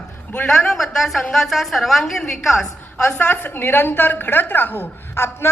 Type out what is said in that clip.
बुलढाणा मतदारसंघाचा सर्वांगीण विकास असाच निरंतर घडत राहो. आपणा.